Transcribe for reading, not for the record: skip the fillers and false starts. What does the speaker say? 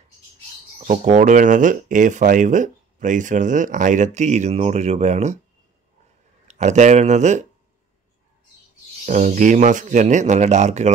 അപ്പോൾ കോഡ് വരുന്നത് A5, price വരുന്നത് 1200 രൂപയാണ്. അടുത്തായി വരുന്നത് ഗ്രീൻ മാസ്ക് തന്നെ നല്ല ഡാർക്ക്.